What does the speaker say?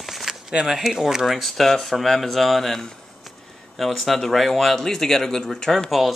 Damn, I hate ordering stuff from Amazon and you know it's not the right one. At least they got a good return policy.